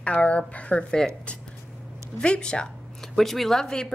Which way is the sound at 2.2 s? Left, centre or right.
Centre.